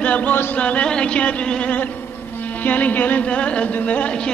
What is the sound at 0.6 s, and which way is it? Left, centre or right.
Speech, left.